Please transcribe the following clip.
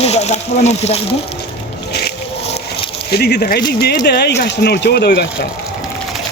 গাছপালা নড়ছে, দেখো তো। এদিক দিয়ে দেখা, এদিক দিয়ে, এই দেখ, এই গাছটা নড়ছে, ও দেখ ওই গাছটা।